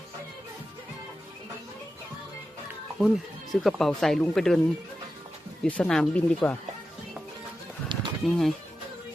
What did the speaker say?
คุณซื้อกระเป๋าใส่ลุงไปเดิน อยู่สนามบินดีกว่า นี่ไง